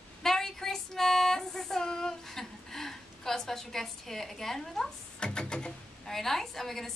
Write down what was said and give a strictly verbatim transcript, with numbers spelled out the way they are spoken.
Merry Christmas! Merry Christmas! Got a special guest here again with us. Very nice, and we're going to